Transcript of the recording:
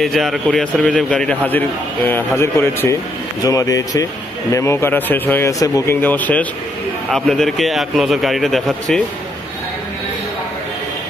যার কুরিয়ার সার্ভিসে গাড়িটা হাজির করেছি, জমা দিয়েছি, মেমো কাটা শেষ হয়ে গেছে, বুকিং দেওয়া শেষ। আপনাদেরকে এক নজর গাড়িটা দেখাচ্ছি।